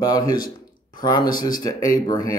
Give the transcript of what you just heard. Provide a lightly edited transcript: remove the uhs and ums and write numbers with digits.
About his promises to Abraham.